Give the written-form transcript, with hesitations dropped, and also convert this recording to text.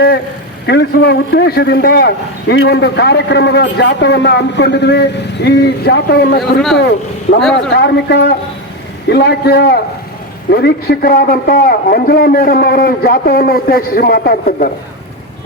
ತಿಳಿಸುವ ಉದ್ದೇಶದಿಂದ ಈ ಒಂದು ಕಾರ್ಯಕ್ರಮದ ಜಾಥವನ್ನ ಹಮ್ಮಿಕೊಂಡಿದ್ವಿ. ಈ ಜಾಥವನ್ನ ಕುರಿತು ನಮ್ಮ ಕಾರ್ಮಿಕ ಇಲಾಖೆಯ ನಿರೀಕ್ಷಕರಾದಂತ ಮಂಜುಳಾ ಮೇಡಮ್ ಅವರು ಈ ಜಾಥವನ್ನು ಉದ್ದೇಶಿಸಿ ಮಾತಾಡ್ತಿದ್ದಾರೆ.